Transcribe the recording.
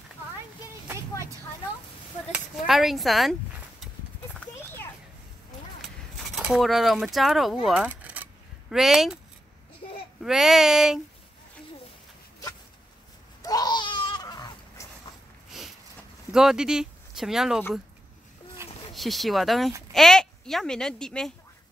I'm gonna dig my tunnel for the squirrel. Aring san. It's there. ခေါ်တော့မကြားတော့ဘူးอ่ะ Ring. Ring. Go Didi ချမ်းရလို့ဘူးရှီရှီဝါတော့အေးရမင်းနဲ့ဒီမဲ။